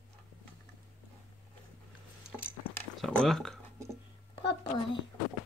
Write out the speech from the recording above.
Does that work? Probably.